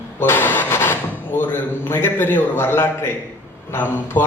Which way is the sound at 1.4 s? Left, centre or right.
Left.